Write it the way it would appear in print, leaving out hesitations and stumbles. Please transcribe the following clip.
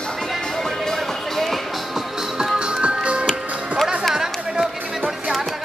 थोड़ा सा आराम से बैठो क्योंकि मैं थोड़ी सी आग लगा।